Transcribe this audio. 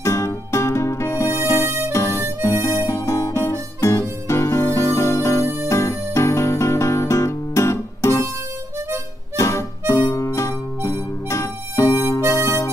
(no speech)